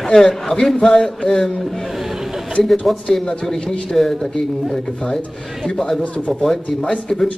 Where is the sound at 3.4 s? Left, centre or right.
Centre.